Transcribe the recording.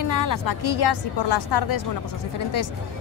Las vaquillas y por las tardes, bueno, pues los diferentes